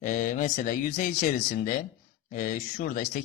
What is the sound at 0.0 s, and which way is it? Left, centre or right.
Speech, left.